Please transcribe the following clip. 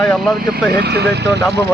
ಎಲ್ಲದಕ್ಕಿಂತ ಹೆಚ್ಚಿನ ಐತು ನಮ್ಮ.